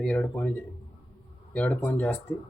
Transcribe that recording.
2 point ಜಾಸ್ತಿ.